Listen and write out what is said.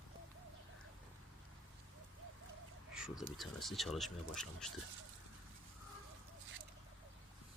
Şurada bir tanesi çalışmaya başlamıştı.